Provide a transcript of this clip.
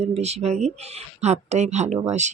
বেশিরভাগই ভাতটাই ভালোবাসি।